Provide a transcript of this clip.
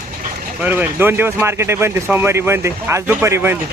बरोबर आहे. 2 दिवस मार्केट आहे बंद आहे, सोमवारी बंद आहे, आज दुपारी बंद आहे.